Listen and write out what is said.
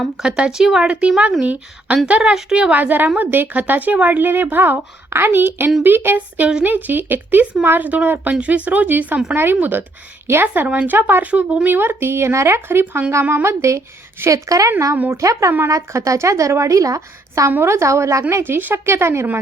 खताची वाढती मागणी, आंतरराष्ट्रीय बाजारामध्ये खताचे वाढलेले भाव आणि NBS योजनेची 31 मार्च 2025 रोजी संपणारी मुदत या सर्वांच्या पार्श्वभूमीवरती येणाऱ्या खरीप हंगामामध्ये शेतकऱ्यांना मोठ्या प्रमाणात खताच्या दरवाढीला सामोरं जावं लागण्याची शक्यता निर्माण.